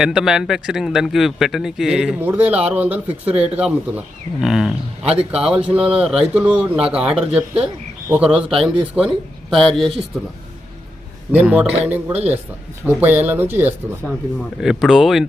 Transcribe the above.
ఎంత మ్యానుఫ్యాక్చరింగ్ దానికి పెట్టనీకి? దీనికి 3600 ఫిక్స్ రేటుగా అమ్ముతున్నా. అది కావాల్సిన రైతులు నాకు ఆర్డర్ చెప్తే ఒక రోజు టైం తీసుకొని తయారు చేసి ఇస్తున్నా. నేను మోటార్ వైండింగ్ కూడా చేస్తా, 30 ఏళ్ళ నుంచి చేస్తున్నా. ఇప్పుడు ఇంత.